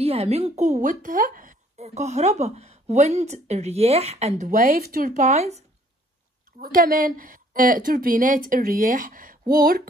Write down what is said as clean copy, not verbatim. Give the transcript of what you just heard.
بيها من قوتها كهرباء. Wind الرياح and wave turbines وكمان توربينات الرياح work.